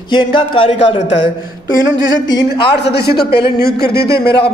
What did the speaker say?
ये इनका कार्यकाल रहता है। तो इन्होंने जैसे 3-8 सदस्य तो पहले नियुक्त कर दिए थे, मेरा।